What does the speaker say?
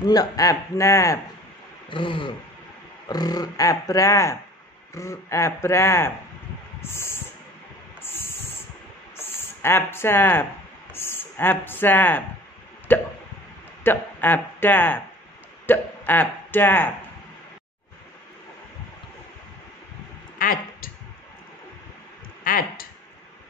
N ap nap. R, R ap rap, R ap rap. S, S, S ap sap, S ap sap. T, T ap tap, T ap tap. At, at.